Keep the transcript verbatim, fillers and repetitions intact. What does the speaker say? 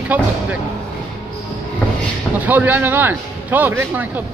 Kopf decken. Sonst hau dir eine rein. Tork, leg mal den Kopf.